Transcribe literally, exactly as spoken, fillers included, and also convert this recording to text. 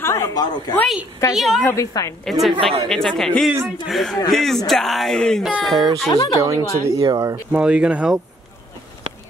Wait, Guys, he'll be fine. It's like it's okay. He's he's dying. Paris is going to the E R. Molly, you gonna help?